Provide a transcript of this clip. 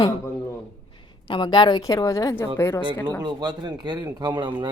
આમાં ગારો ખેરવો જોઈએ ને, જો ભૈરો છે કેટલો. લુગડું પાથરીને ખેરીને ખામણામાં.